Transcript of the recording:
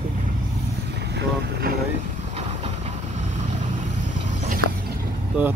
Todo primero ahí. Todo.